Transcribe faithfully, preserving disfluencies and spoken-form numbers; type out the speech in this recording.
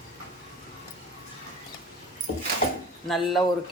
நல்லா ஒரு.